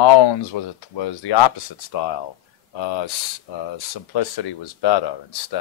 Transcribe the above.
Ramones was the opposite style. Simplicity was better instead.